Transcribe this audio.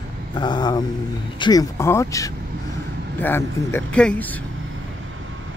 Triumph Arch, then in that case.